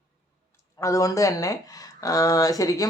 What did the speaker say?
അതുകൊണ്ട് തന്നെ ശരിക്കും.